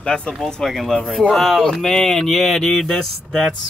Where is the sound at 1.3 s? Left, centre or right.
Centre.